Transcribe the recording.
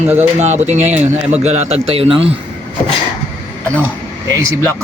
Ang gagawin mga kabuting ngayon ay maglalatag tayo ng AAC block.